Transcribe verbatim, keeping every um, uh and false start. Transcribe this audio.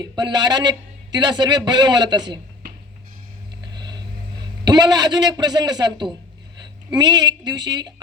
पण लाडाने तिला सर्व बयो म्हणत असे. तुम्हाला अजून एक प्रसंग सांगतो. मी एक दिवशी.